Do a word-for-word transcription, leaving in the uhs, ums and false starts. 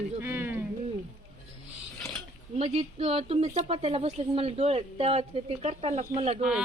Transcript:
हम्म. म्हणजे तु- तुम्ही चपात्याला बसले की मला डोळे तेव्हा ते- ते करतानाच मला डोळे.